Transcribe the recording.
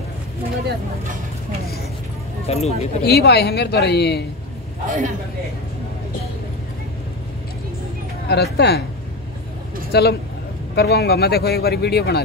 चालू हो गया। ई भाई है मेरे तो रही है रास्ता है। चलो करवाऊंगा मैं, देखो एक बार वीडियो बना।